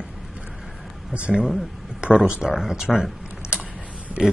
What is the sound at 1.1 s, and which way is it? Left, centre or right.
Speech, right.